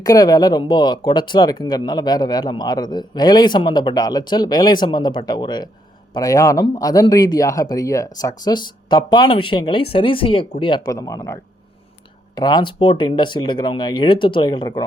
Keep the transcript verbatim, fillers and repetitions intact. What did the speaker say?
இருக்கிற வேலை ரொம்ப குடைச்சலாக இருக்குங்கிறதுனால வேறு வேலை மாறுறது, வேலை சம்மந்தப்பட்ட அலைச்சல், வேலை சம்மந்தப்பட்ட ஒரு பிரயாணம், அதன் ரீதியாக பெரிய சக்ஸஸ், தப்பான விஷயங்களை சரி செய்யக்கூடிய அற்புதமான நாள். டிரான்ஸ்போர்ட் இண்டஸ்ட்ரியில் இருக்கிறவங்க, எழுத்துத்துறைகள் இருக்கிறவங்க.